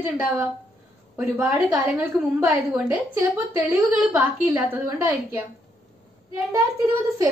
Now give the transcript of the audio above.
ഉണ്ടാവാം. ഒരുപാട് കാലങ്ങൾക്ക് മുമ്പായതുകൊണ്ട് ചിലപ്പോൾ തെളിവുകൾ ബാക്കിയില്ലാത്തത് കൊണ്ടായിരിക്കാം. 2020.